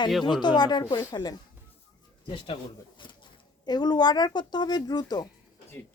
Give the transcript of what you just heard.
দ্রুত অর্ডার করে ফেলেন, চেষ্টা করবেন। এগুলো অর্ডার করতে হবে দ্রুত। জি।